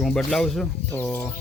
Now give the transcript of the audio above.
હું બદલાવું છું તો.